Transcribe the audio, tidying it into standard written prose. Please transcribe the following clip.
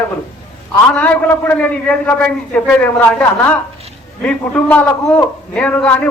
ఆ నాయకులకు కూడా నేను ఈ వేదికపై నుంచి చెప్పేది ఏమరా అంటే, అన్నా మీ కుటుంబాలకు నేను కానీ